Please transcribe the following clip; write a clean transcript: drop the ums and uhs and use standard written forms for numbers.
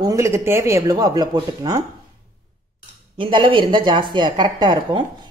உங்களுக்கு தேவை எவ்வளவோ அவ்வளோ போட்டுக்கலாம். இந்த அளவு இருந்தால் ஜாஸ்தியாக கரெக்டாக இருக்கும்.